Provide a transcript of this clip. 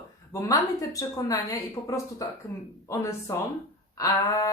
Bo mamy te przekonania i po prostu tak one są, a